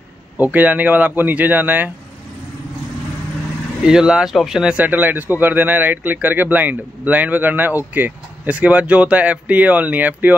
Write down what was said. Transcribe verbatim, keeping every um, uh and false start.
Okay जाने के बाद आपको नीचे जाना है, ये जो लास्ट ऑप्शन है सैटेलाइट, इसको कर देना है राइट क्लिक करके ब्लाइंड, ब्लाइंड पे करना है ओके। इसके बाद जो होता है F T A only, F T A.